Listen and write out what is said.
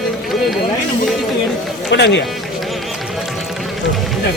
கொண்டாங்க.